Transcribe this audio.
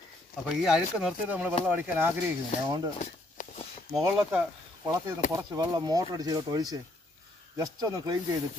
അപ്പോൾ ഈ അഴുക്ക് നിർത്തിയിട്ട് നമ്മൾ വെള്ളം അടിക്കാൻ ആഗ്രഹിക്കുന്നില്ല. അതുകൊണ്ട് മുകളിലത്തെ കുളത്തിൽ നിന്ന് കുറച്ച് വെള്ളം മോട്ടർ അടിച്ച് ഇതിലോട്ട് ഒഴിച്ച് ജസ്റ്റ് ഒന്ന് ക്ലീൻ ചെയ്തിട്ട്.